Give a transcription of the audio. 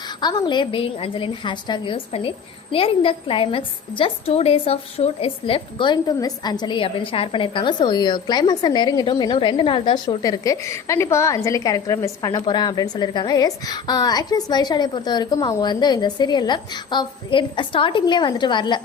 அவங்களே being அஞ்சலின் hashtag use பண்ணி nearing the climax, just 2 days of shoot is left, going to miss Anjali அப்படின்னு share பண்ணியிருக்காங்க. So கிளைமேக்ஸை நெருங்கிட்டோம், இன்னும் 2 நாள் தான் ஷூட் இருக்குது, கண்டிப்பாக அஞ்சலி கேரக்டரை மிஸ் பண்ண போகிறேன் அப்படின்னு சொல்லியிருக்காங்க. எஸ், ஆக்ட்ரஸ் வைஷாலியை பொறுத்த வரைக்கும் அவங்க வந்து இந்த சீரியலில் ஸ்டார்டிங்லேயே வந்துட்டு வரல.